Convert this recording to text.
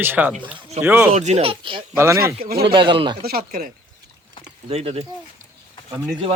স্বাদ। ইয়ো। অরিজিনাল। বালানি। কোনো ভেজাল না। এত স্বাদ করে। দে, এটা দে। আমি নিজে।